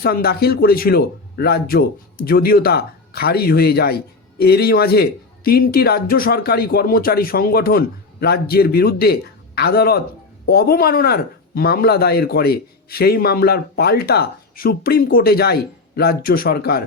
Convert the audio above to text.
দাখিল করেছিল রাজ্য, যদিও তা খারিজ হয়ে যায়। এরই মাঝে তিনটি রাজ্য সরকারি কর্মচারী সংগঠন রাজ্যের বিরুদ্ধে আদালত অবমাননার মামলা দায়ের করে। সেই মামলার পাল্টা সুপ্রিম কোর্টে যায় রাজ্য সরকার।